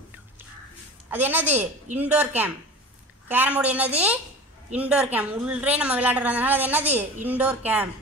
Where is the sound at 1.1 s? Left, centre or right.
Centre.